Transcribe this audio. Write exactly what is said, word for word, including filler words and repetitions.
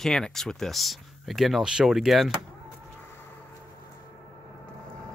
Mechanics with this. Again, I'll show it again.